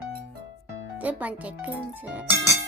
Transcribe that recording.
두 번째 큰 술.